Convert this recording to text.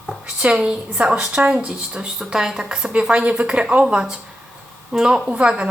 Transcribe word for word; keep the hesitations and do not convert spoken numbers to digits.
Chcieli zaoszczędzić, coś tutaj tak sobie fajnie wykreować. No uwaga,